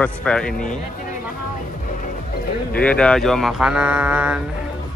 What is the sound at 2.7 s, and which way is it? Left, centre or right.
Speech, centre.